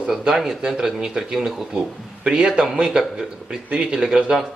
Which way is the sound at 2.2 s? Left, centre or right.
Right.